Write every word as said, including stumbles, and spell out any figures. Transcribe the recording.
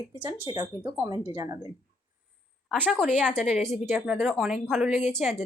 দেখতে চান সেটাও কিন্তু কমেন্টে জানাবেন। আশা করি আচারের রেসিপিটি আপনাদের অনেক ভালো লেগেছে। আর।